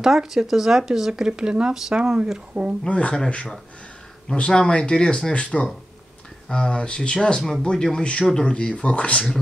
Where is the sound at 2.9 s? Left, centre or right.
Left.